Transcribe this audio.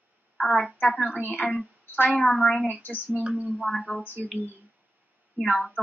Definitely. And playing online, it just made me want to go to the